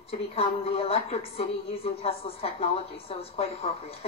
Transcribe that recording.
To become the electric city using Tesla's technology, so it's quite appropriate.